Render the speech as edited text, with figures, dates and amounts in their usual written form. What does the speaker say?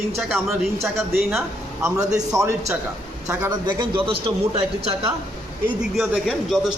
Ring চাকা, আমরা ring চাকা দেই না, আমরা দিই সলিড চাকা। চাকাটা দেখেন যথেষ্ট মোটা একটি চাকা, এই দিক দিয়ে দেখেন যথেষ্ট।